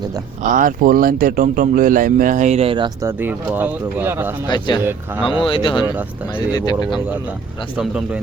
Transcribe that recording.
আর four লাইনতে টমটম লয়ে লাইমে হাইরাই রাস্তা দিয়ে, বাপ রে বাপ, রাস্তা আচ্ছা, যে খারাপ, এই মামু, এই দেখুন, মাঝে রাস্তা যে বড় বড় একটা কাম করলো, গাতা, রাস্তা টমটম।